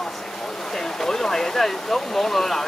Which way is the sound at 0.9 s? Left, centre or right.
Centre.